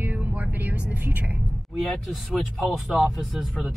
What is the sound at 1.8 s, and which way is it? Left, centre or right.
Speech, centre.